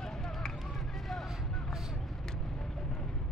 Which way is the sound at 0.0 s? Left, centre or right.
Centre.